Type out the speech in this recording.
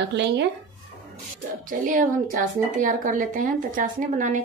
रख लेंगे। तो चलिए अब हम चाशनी तैयार कर लेते हैं। तो चाशनी बनाने